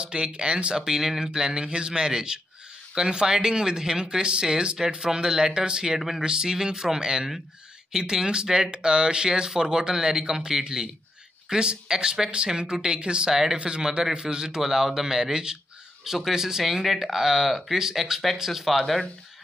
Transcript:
Take Anne's opinion in planning his marriage. Confiding with him, Chris says that from the letters he had been receiving from Anne, he thinks that she has forgotten Larry completely. Chris expects him to take his side if his mother refuses to allow the marriage. So Chris is saying that Chris expects his father